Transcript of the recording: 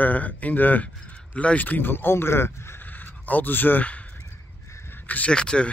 In de livestream van anderen hadden ze gezegd.